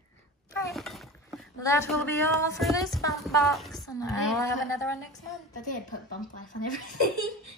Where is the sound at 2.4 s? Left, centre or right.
Centre.